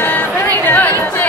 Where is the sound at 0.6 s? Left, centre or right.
Left.